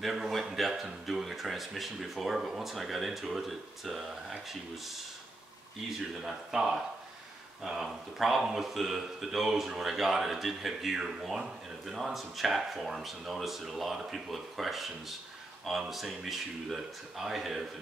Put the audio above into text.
Never went in depth in doing a transmission before, but once I got into it, it actually was easier than I thought. The problem with the Dozor when I got it, it didn't have gear one, and I've been on some chat forums and noticed that a lot of people have questions on the same issue that I have.